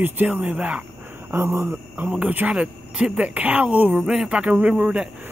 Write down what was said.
You tell me about. I'm gonna go try to tip that cow over, man. If I can remember that.